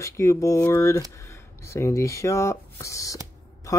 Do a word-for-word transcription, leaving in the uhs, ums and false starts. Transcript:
Rescue Board, Sandy Shocks,